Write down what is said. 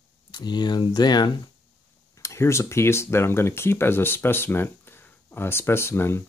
And then here's a piece that I'm going to keep as a specimen.